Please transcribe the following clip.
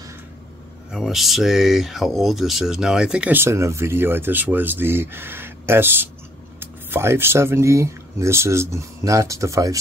I want to say how old this is. Now, I think I said in a video that this was the S570. This is not the